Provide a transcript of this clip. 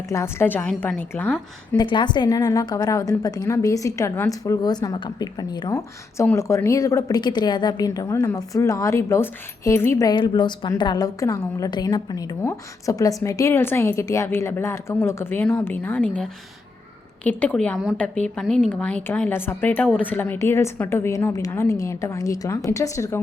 கிளாஸில் ஜாயின் பண்ணிக்கலாம். இந்த கிளாஸில் என்னென்னலாம் கவர் ஆகுதுன்னு பார்த்தீங்கன்னா, basic to advance full course நம்ம கம்ப்ளீட் பண்ணிடுறோம். ஸோ உங்களுக்கு ஒரு நீடில் கூட பிடிக்க தெரியாது அப்படின்றவங்களும் நம்ம full aari blouse, heavy bridal blouse பண்ணுற அளவுக்கு நாங்கள் உங்களை ட்ரெயின் அப் பண்ணிவிடுவோம். ஸோ ப்ளஸ் மெட்டீரியல்ஸும் எங்ககிட்டயே அவைலபிளாக இருக்குது. உங்களுக்கு வேணும் அப்படின்னா நீங்கள் கிட்டக்கூடிய அமௌண்ட்டை பே பண்ணி நீங்கள் வாங்கிக்கலாம். இல்லை செப்பரேட்டாக ஒரு சில மெட்டீரியல்ஸ் மட்டும் வேணும் அப்படின்னாலும் நீங்கள் என்கிட்ட வாங்கிக்கலாம். இன்ட்ரெஸ்ட் இருக்கவங்க.